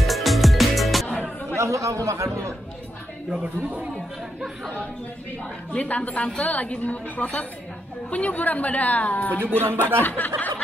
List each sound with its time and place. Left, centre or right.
0.0 s music: centre
1.6 s a man's voice: right
3.3 s speech: right
5.8 s a woman's voice: left
9.6 s speech: right
10.0 s a woman's voice: left